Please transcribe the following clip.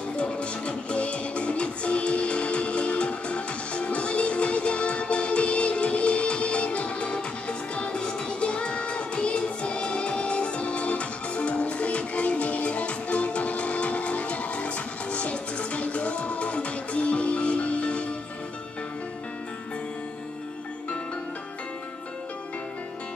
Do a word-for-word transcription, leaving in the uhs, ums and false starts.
Дорожка вверх лети. Маленькая балерина, сказочная принцесса, с музыкой не расставаясь, счастье свое найди.